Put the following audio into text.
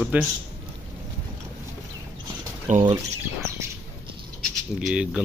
और ये।